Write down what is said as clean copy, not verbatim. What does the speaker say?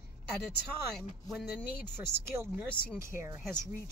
At a time when the need for skilled nursing care has reached